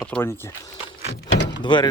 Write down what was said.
Парктроніки. Двері.